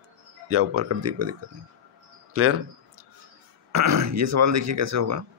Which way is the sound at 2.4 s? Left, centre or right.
Right.